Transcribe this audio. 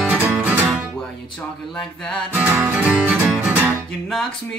Why you talking like that? You knocks me.